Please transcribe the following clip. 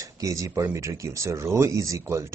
kg per meter cube. So rho is equal to